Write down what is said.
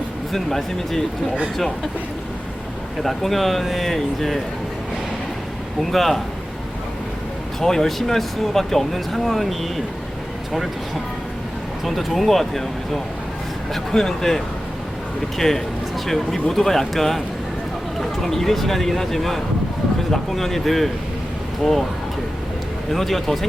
무슨 말씀인지 좀 어렵죠? 그러니까 낮 공연에 이제 뭔가 더 열심히 할 수밖에 없는 상황이 저를 전 더 좋은 것 같아요. 그래서 낮 공연 때 이렇게 사실 우리 모두가 약간 이렇게 조금 이른 시간이긴 하지만 그래서 낮 공연이 늘 더 이렇게 에너지가 더 생.